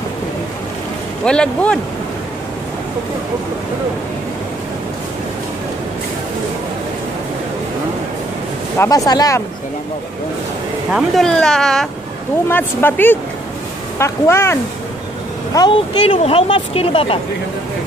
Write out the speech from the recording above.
Wala good. Baba, salam. Alhamdulillah. Too much batik. Pakwan. How kilo? How much kilo, Baba?